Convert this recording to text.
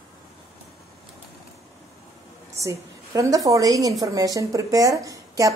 See, from the following information, prepare.